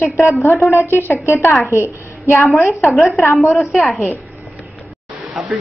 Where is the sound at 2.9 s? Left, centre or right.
Centre.